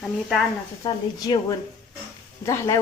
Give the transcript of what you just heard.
आणि इथं अन्नाचं चाललंय जेवण झालाय.